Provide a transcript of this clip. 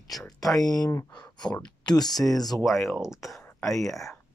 Time for Deuces Wild. Aye.